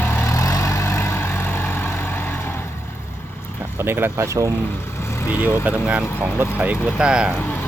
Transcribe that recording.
ครับตอนนี้กำลังพาชม วิดีโอการทำงานของรถไถคูโบต้า